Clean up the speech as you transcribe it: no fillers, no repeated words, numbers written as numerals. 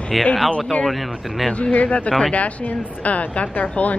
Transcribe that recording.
Yeah, I will throw it in with the nail. Did you hear that the Kardashians got their whole